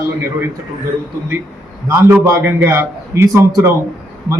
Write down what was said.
నిర్వహించడం జరుగుతుంది. దానిలో భాగంగా ఈ సంవత్సరం మరి.